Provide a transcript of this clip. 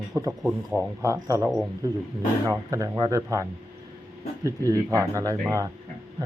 พุทธคุณของพระแต่ละองค์ที่อยู่ตรงนี้เนาะแสดงว่าได้ผ่าน พิธีผ่านอะไรมา ครับ นะ